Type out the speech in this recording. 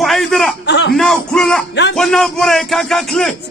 Hayidara n'aw kulola ko n'a bɔra yen k'a ka tile.